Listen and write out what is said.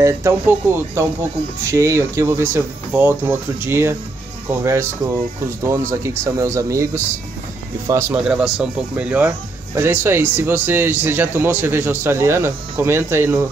Tá um pouco cheio aqui, eu vou ver se eu volto um outro dia, converso com os donos aqui que são meus amigos e faço uma gravação um pouco melhor. Mas é isso aí, se você já tomou cerveja australiana, comenta aí no